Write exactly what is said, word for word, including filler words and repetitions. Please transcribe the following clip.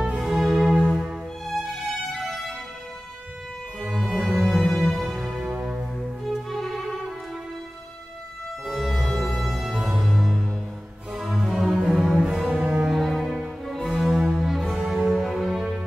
(no speech)